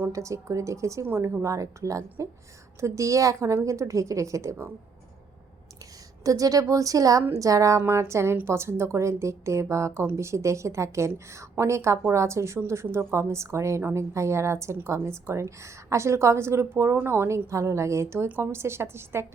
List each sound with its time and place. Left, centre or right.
0.1 s a woman's voice: right
6.2 s a woman's voice: right
7.8 s a woman's voice: right